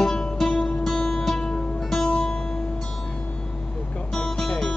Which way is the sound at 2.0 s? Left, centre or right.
Left.